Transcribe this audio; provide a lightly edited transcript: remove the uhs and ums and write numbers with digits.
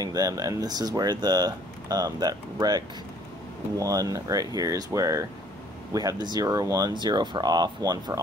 Them, and this is where the that rec1 right here is where we have the 0 1, 0 for off, 1 for